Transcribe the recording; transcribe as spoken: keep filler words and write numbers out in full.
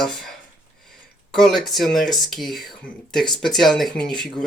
Kolekcjonerskich, tych specjalnych minifigurek.